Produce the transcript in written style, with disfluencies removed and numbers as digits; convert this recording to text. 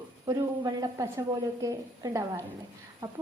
ഒരു വെള്ളപ്പശ പോലെയൊക്കെ ഉണ്ടാവാറില്ലേ? അപ്പോൾ.